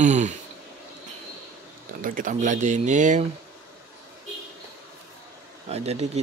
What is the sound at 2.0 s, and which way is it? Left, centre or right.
Speech, right.